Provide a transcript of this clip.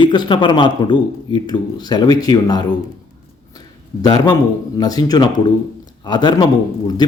శ్రీకృష్ణ పరమాత్ముడు ఇట్లు సెలవిచ్చి ఉన్నారు. ధర్మము నశించునప్పుడు అధర్మము వృద్ధి.